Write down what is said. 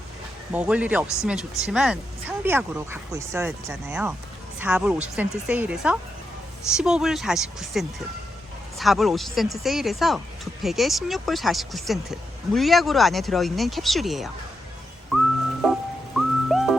먹을 일이 없으면 좋지만 상비약으로 갖고 있어야 되잖아요. 4불 50센트 세일해서 15불 49센트. 4불 50센트 세일해서 두 팩에 16불 49센트. 물약으로 안에 들어있는 캡슐이에요.